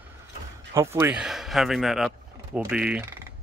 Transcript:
Hopefully having that up will be